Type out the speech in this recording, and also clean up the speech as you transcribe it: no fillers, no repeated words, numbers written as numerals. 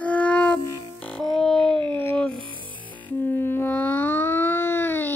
Couple. 9.